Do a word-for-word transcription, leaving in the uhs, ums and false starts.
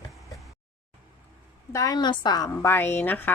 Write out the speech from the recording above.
ได้มาสามใบนะคะ